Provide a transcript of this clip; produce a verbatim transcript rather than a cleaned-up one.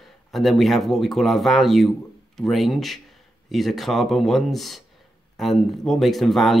And then we have what we call our value range. These are carbon ones, and what makes them value